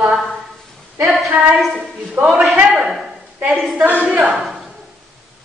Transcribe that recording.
Are baptized, you go to heaven. That is done deal.